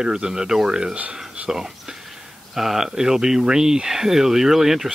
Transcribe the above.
Than the door is. So it'll be really interesting.